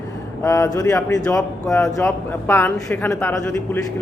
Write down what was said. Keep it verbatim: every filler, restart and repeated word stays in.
আহ, যদি আপনি job job পান, সেখানে তারা যদি পুলিশ।